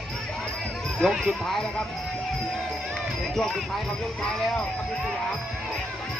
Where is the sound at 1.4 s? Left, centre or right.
Centre.